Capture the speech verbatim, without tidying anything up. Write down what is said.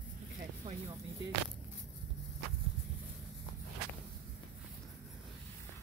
Okay, what do you want me to do?